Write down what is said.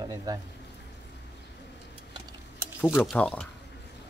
Phúc Lộc Thọ.